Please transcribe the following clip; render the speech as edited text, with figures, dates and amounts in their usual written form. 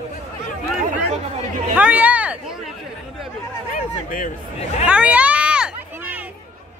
Hurry up! That is embarrassing. Hurry up!